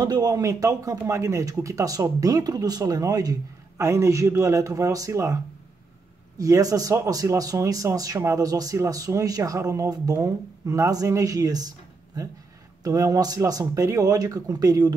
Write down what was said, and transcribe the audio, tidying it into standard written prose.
Quando eu aumentar o campo magnético que está só dentro do solenoide, a energia do elétron vai oscilar. E essas oscilações são as chamadas oscilações de Aharonov-Bohm nas energias, né? Então é uma oscilação periódica com período